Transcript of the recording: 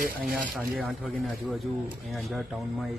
અહીંયા સાંજે 8 વાગ્યાની આજુબાજુ અહીંયા અંજાર ટાઉનમાં એક